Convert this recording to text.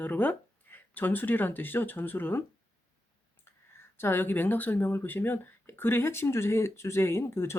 여러분. 전술이란 뜻이죠. 전술은. 자, 여기 맥락 설명을 보시면 글의 핵심 주제인 그